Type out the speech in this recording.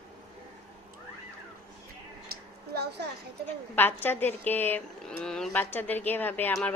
বাচ্চাদেরকে এভাবে আমার।